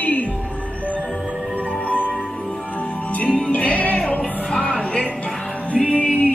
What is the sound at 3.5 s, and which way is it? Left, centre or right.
Music, left.